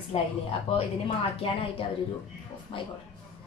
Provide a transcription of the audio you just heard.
മനസ്സിലായില്ലേ? അപ്പോൾ ഇതിന് മായ്ക്കാനായിട്ട് അവരൊരു, my God.